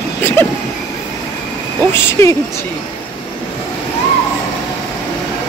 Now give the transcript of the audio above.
Oxente.